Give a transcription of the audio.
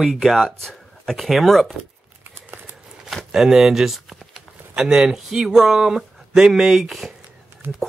We got a camera up, and then Huion, they make